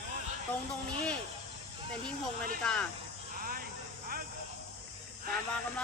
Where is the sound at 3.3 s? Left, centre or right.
Right.